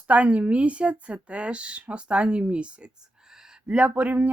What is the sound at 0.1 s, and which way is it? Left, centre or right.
Speech, right.